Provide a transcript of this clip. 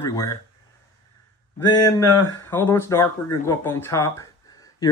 Everywhere. Then, although it's dark, we're going to go up on top.